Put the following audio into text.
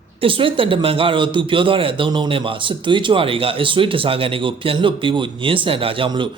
အစ္စရေးသံတမန်ကတော့သူပြောသွားတဲ့အသုံးအနှုန်းထဲမှာစစ်သွေးကြွတွေကအစ္စရေးဓားစာခံတွေကိုပြန်လွှတ်ပေးဖို့ငြင်းဆန်တာကြောင့်မလို့။